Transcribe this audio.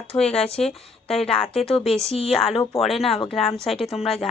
হয়ে গেছে, তাই রাতে তো বেশি আলো পড়ে না গ্রাম সাইডে, তোমরা।